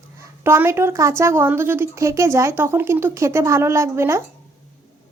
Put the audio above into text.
টমেটোর কাঁচা গন্ধ যদি থেকে যায় তখন কিন্তু খেতে ভালো লাগবে না।